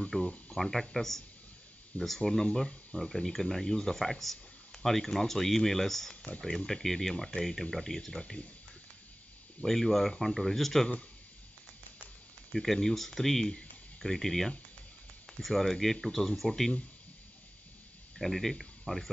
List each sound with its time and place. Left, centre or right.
0.1 s speech: left
0.6 s speech: centre
9.6 s speech: centre
12.5 s speech: centre
18.1 s speech: centre